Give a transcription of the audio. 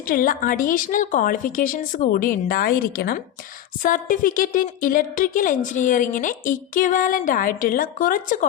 Additional qualifications കൂടി ഉണ്ടായിരിക്കണം. Certificate in electrical എഞ്ചിനീയറിങ്ങിന് equivalent ആയിട്ടുള്ള കുറച്ച്.